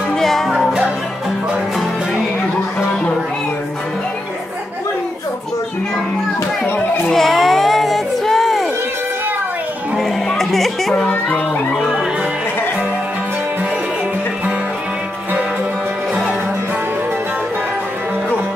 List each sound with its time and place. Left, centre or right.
0.1 s music: centre
7.1 s a sound: centre
9.9 s music: centre
11.1 s a child's voice: left